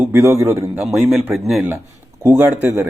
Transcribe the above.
ಬಿದೋಗಿರೋದ್ರಿಂದ ಮೈ ಮೇಲೆ ಪ್ರಜ್ಞೆ ಇಲ್ಲ, ಕೂಗಾಡ್ತಾ ಇದ್ದಾರೆ.